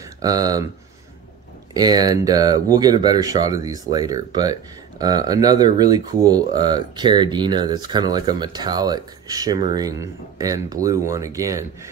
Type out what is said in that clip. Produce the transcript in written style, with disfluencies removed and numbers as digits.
And we'll get a better shot of these later. But another really cool Caridina that's kind of like a metallic shimmering and blue one again.